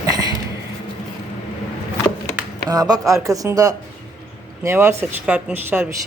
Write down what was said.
Aa, bak arkasında ne varsa çıkartmışlar bir şey.